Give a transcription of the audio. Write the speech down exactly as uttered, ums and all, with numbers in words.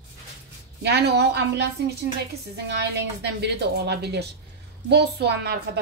Yani o ambulansın içindeki sizin ailenizden biri de olabilir. Bol soğanlı arkadaşlar.